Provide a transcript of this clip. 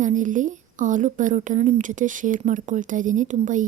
ನಾನಿಲ್ಲಿ ಆಲೂ ಪರೋಟನ ನಿಮ್ಮ ಜೊತೆ ಶೇರ್ ಮಾಡ್ಕೊಳ್ತಾ ಇದ್ದೀನಿ. ತುಂಬ.